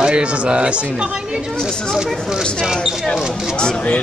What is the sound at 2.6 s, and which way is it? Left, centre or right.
Speech, centre.